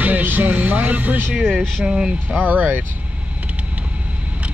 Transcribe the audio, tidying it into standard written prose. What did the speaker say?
My appreciation. All right.